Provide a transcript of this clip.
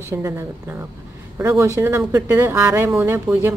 എന്താ കിട്ടണം നോക്കാം. ഇവിടെ കോഷ്യന്റ് നമുക്ക് കിട്ടിയത് 6 3 0.